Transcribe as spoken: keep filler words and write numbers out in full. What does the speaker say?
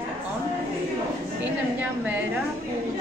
Είναι μια μέρα που